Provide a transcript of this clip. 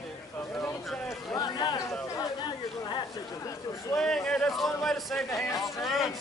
Right now you're going to have to. Swing, hey, that's one way to save the hamstring.